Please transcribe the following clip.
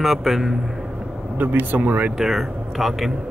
Up and there'll be someone right there talking.